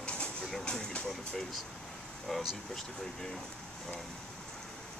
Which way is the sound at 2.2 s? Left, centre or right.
Centre.